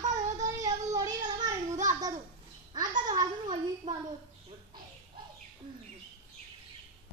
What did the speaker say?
Lori mari gudo adda do. Adda do hasun hoyi bando.